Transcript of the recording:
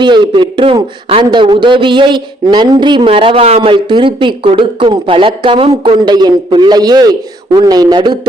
பெற்றும் அந்த உதவியை நன்றி மறவாமல் திருப்பிக் கொடுக்கும் பழக்கமும் கொண்ட என் பிள்ளையே, உன்னை நடுத்த.